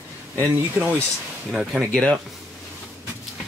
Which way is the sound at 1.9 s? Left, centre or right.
Centre.